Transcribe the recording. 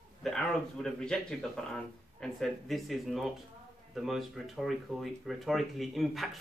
The Arabs would have rejected the Quran and said, this is not the most rhetorically impactful.